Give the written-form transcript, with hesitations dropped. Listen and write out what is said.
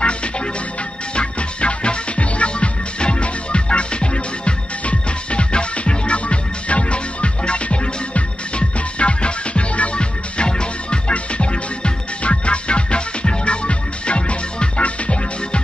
(no speech)